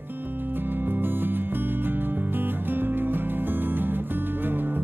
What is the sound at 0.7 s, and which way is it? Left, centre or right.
Music, right.